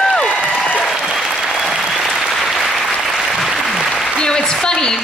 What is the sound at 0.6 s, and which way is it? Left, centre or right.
Applause, left.